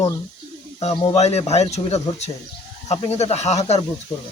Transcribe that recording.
মোবাইলে ভাইয়ের ছবিটা ধরছে, আপনি কিন্তু একটা হাহাকার বোধ করবেন।